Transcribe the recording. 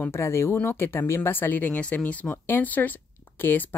Compra de uno que también va a salir en ese mismo insert, que es para